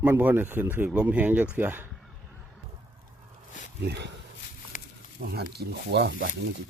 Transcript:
มันบ่ได้ขึ้นถืกลมแฮงจักเทื่อ นี่ มันหันกินขัว บาดนี้มันสิ